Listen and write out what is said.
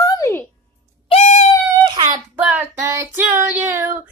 Mommy. Yay! Happy birthday to you.